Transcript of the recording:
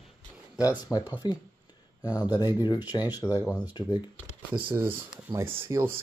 That's my puffy that I need to exchange because I got one that's too big. This is my seal.